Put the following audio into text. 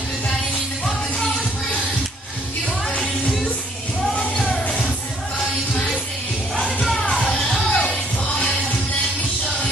Everybody in the club and run. You better move.